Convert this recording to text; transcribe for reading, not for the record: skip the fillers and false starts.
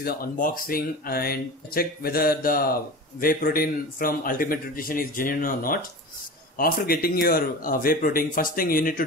The unboxing and check whether the whey protein from Ultimate Nutrition is genuine or not. After getting your whey protein, first thing you need to